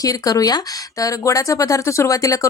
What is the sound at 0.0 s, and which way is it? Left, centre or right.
Speech, left.